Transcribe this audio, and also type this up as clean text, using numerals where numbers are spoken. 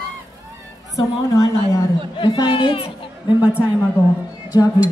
Somehow no a liar. You find it? Remember time ago. Drop it.